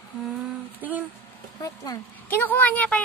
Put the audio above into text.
Tingin. Wait lang. Kinukuha niya pa.